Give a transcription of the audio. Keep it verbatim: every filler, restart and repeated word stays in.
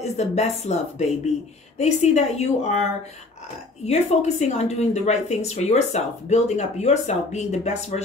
Is the best love, baby. They see that you are, uh, you're focusing on doing the right things for yourself, building up yourself, being the best version.